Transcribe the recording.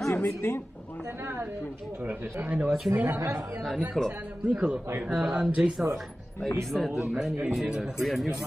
And what's your name? Nicolo. Nicolo. I'm Jae-suk. I listened to many Korean music.